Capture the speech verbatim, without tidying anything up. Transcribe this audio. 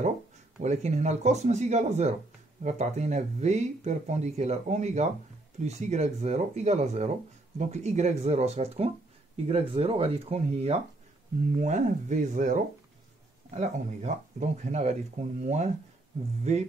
ولكن هنا ال cos ماشي égal zéro، غتعطينا V perpendiculaire oméga plus y zéro égale zéro. Donc ال y zéro اش غتكون؟ Y zéro غادي تكون هي moins V zéro على oméga. Donc هنا غادي تكون moins V.